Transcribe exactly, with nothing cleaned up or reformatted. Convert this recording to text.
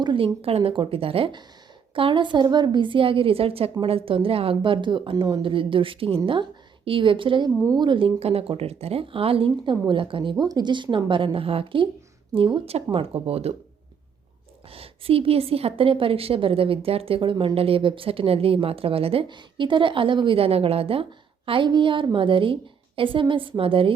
ಲಿಂಕ್ಗಳನ್ನು ಕೊಟ್ಟಿದ್ದಾರೆ. ಕಾರಣ ಸರ್ವರ್ ಬ್ಯುಸಿಯಾಗಿ ರಿಸಲ್ಟ್ ಚೆಕ್ ಮಾಡಲು ತೊಂದರೆ ಆಗಬಾರ್ದು ಅನ್ನೋ ಒಂದು ದೃಷ್ಟಿಯಿಂದ ಈ ವೆಬ್ಸೈಟಲ್ಲಿ ಮೂರು ಲಿಂಕನ್ನು ಕೊಟ್ಟಿರ್ತಾರೆ. ಆ ಲಿಂಕ್ನ ಮೂಲಕ ನೀವು ರಿಜಿಸ್ಟರ್ ನಂಬರನ್ನು ಹಾಕಿ ನೀವು ಚೆಕ್ ಮಾಡ್ಕೋಬೋದು. C B S C ಹತ್ತನೇ ಪರೀಕ್ಷೆ ಬರೆದ ವಿದ್ಯಾರ್ಥಿಗಳು ಮಂಡಳಿಯ ವೆಬ್ಸೈಟಿನಲ್ಲಿ ಮಾತ್ರವಲ್ಲದೆ ಇತರೆ ಹಲವು ವಿಧಾನಗಳಾದ I we are ಮಾದರಿ, S M S ಮಾದರಿ.